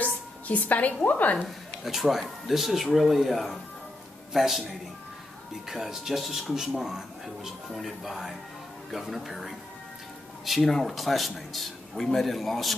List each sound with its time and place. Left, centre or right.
0.0 s a sound: left
1.0 s a woman's voice: left
1.9 s speech: centre
5.7 s speech: centre
7.4 s speech: centre